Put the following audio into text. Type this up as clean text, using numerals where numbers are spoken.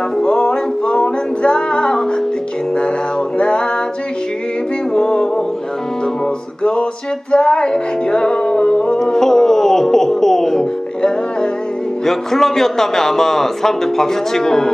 Falling, falling down. できなら同じ日々を何度も過ごしたいよ。 호호호. Yeah. 이거 클럽이었다면 아마 사람들 박수치고.